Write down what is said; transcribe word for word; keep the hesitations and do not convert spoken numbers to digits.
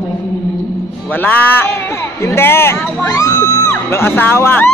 Wala. Hindi. Walang asawa.